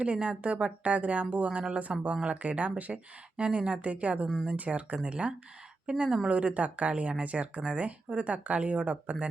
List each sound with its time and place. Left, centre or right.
0.0 s speech: right
2.2 s speech: right
3.3 s speech: right
3.8 s a woman's voice: right